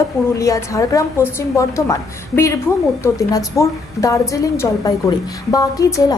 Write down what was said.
Purulia, Jhargram, Paschim Bardhaman, Birbhum, Uttar Dinajpur, Darjeeling, Jalpaiguri. বাকি জেলায়।